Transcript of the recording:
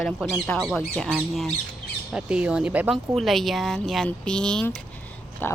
Alam ko nang tawag dyan. Yan. Pati yun. Iba-ibang kulay yan. Yan, pink.